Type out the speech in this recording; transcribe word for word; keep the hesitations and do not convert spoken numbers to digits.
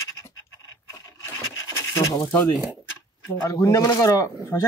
তো আবার খাও দিই। আর গুন্ডা মনে করো।